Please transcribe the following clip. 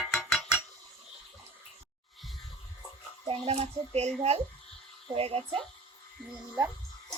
ট্যাংরা মাছের তেল ঝাল হয়ে গেছে, নিয়ে নিলাম।